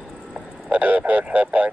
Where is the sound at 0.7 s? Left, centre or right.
Right.